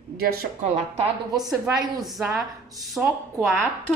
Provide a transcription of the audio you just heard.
De achocolatado, você vai usar só 4.